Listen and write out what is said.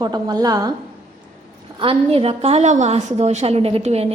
వల్ల అన్ని రకాల వాస్తు దోషాలు, నెగటివ్.